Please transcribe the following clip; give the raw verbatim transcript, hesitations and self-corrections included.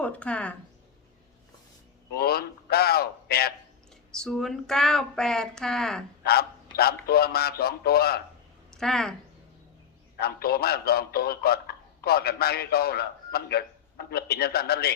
ดค่ะ ศูนย์เก้าแปด ศูนย์เก้าแปดค่ะ สามสามตัวมาสองตัว ค่ะ สามตัวมาสองตัวกอดก็กันมากที่เขาละมันเกิดมันเกิดเป็นอย่างนั้นนั่นเลข